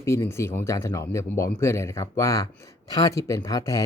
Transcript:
ปี 14 ของอาจารย์ถนอมเนี่ยผมบอกเพื่อนๆเลยนะครับว่าถ้าที่เป็นพระแท้